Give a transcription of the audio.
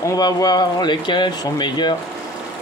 On va voir lesquels sont meilleurs.